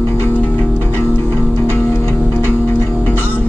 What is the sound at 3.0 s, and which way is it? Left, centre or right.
Music, left.